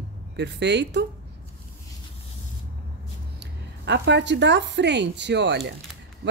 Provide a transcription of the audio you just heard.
Perfeito? A parte da frente, olha,